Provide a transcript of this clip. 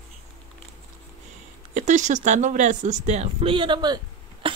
Uite și ăsta nu vrea să stea. Fluieră, mă!